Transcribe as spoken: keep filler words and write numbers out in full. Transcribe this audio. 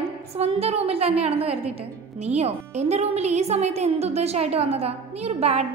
സ്വന്തം റൂമിൽ തന്നെയാണെന്ന് കരുതിയിട്ട് നീയോ എന്റെ റൂമിൽ ഈ സമയത്ത് എന്തുദ്ദേശമായിട്ട് വന്നതാ? നീ ഒരു ബാഡ്.